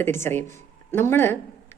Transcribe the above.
തിരിച്ചറിയും. നമ്മൾ.